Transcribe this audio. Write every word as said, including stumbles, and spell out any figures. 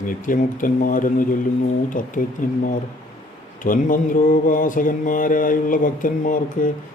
നിത്യമുക്തന്മാരെന്ന് ചൊല്ലുന്നു തത്വജ്ഞന്മാർ. ത്വന്മന്ത്രോപാസകന്മാരായുള്ള ഭക്തന്മാർക്ക്.